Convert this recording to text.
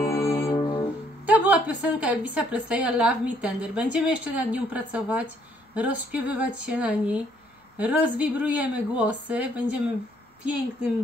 To była piosenka Elvisa Presleya Love Me Tender. Będziemy jeszcze nad nią pracować, rozśpiewywać się na niej, rozwibrujemy głosy, będziemy pięknym